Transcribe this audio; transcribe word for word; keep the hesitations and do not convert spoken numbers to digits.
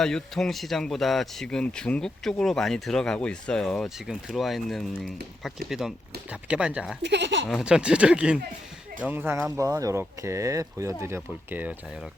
유통시장보다 지금 중국 쪽으로 많이 들어가고 있어요. 지금 들어와 있는 파키피덤, 자, 비켜봐 이제. 어, 전체적인 영상 한번 이렇게 보여드려 볼게요. 자, 이렇게.